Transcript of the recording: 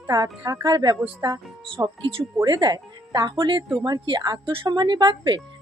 থাকার ব্যবস্থা সব কিছু করে দেয়, তাহলে তোমার কি আত্মসম্মানে বাঁধবে?